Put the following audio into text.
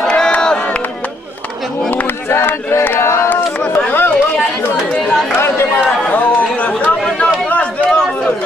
Mulți ani trăiască!